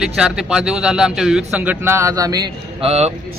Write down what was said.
4 ते 5 दिवस झालं आमच्या विविध संघटना आज आम्ही.